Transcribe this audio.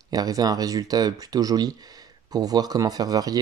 et arriver à un résultat plutôt joli pour voir comment faire varier.